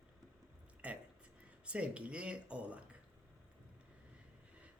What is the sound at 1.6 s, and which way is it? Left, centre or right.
Speech, centre.